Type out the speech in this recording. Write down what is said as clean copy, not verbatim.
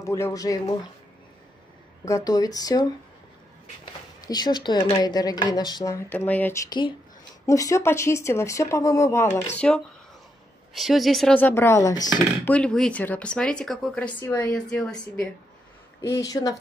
Бабуля уже ему готовит все. Еще что я, мои дорогие, нашла. Это мои очки. Ну, все почистила, все повымывала, все здесь разобрала, всю пыль вытерла. Посмотрите, какое красивое я сделала себе. И еще на